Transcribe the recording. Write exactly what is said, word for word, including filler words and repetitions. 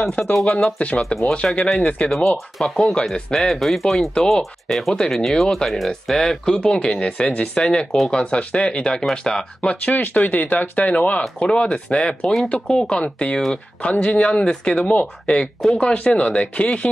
な動画になってしまって申し訳ないんですけども、まあ、今回ですね、V ポイントを、えー、ホテルニューオータニのですね、クーポン券にですね、実際ね、交換させていただきました。まあ、注意しといていただきたいのは、これはですね、ポイント交換っていう感じなんですけども、えー、交換してるのはね、景品。